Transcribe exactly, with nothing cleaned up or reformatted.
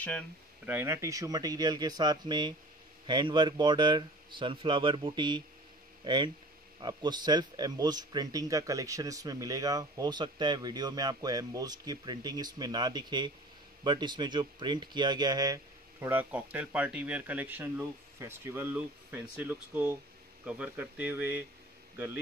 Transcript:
Raina tissue material के साथ में hand work border, sunflower बूटी एंड आपको self embossed printing का कलेक्शन इसमें मिलेगा। हो सकता है वीडियो में आपको एम्बोस्ड की प्रिंटिंग इसमें ना दिखे, बट इसमें जो प्रिंट किया गया है थोड़ा cocktail party wear collection look, festival look, fancy looks को कवर करते हुए गर्ली।